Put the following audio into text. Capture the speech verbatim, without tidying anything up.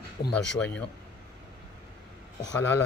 Un mal sueño. Ojalá la